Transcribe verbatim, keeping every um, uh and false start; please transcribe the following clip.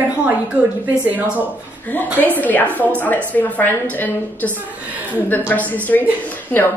Hi, you good? You busy? And I was like, what? Basically, I forced Alex to be my friend and just the rest is history. No.